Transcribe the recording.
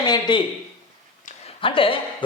ఏంటి అంటే?